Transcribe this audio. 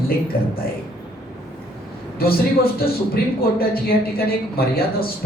उल्लेख करताय. दुसरी गोष्ट, सुप्रीम कोर्टाची या ठिकाणी एक मर्यादा.